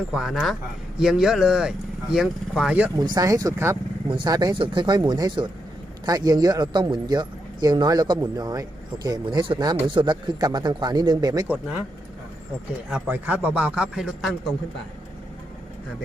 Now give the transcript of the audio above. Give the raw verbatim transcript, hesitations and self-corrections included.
ขวานะ เอียงเยอะเลย เอียงขวาเยอะหมุนซ้ายให้สุดครับ หมุนซ้ายไปให้สุดค่อยๆหมุนให้สุด ถ้าเอียงเยอะเราต้องหมุนเยอะ เอียงน้อยเราก็หมุนน้อย โอเค หมุนให้สุดนะ หมุนสุดแล้วคืนกลับมาทางขวานิดนึงเบรกไม่กดนะ โอเคอ่ะปล่อยคลัตช์เบาๆครับ ให้รถตั้งตรงขึ้นไป อ่า